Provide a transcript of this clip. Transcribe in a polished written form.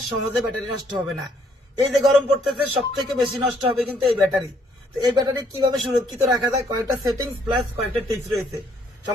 সহজে ব্যাটারি নষ্ট হবে না। এই যে গরম পড়তেছে, সব থেকে বেশি নষ্ট হবে কিন্তু এই ব্যাটারি। তো এই ব্যাটারি কিভাবে সুরক্ষিত রাখা যায়, কয়েকটা সেটিংস প্লাস কয়েকটা টিপস রয়েছে।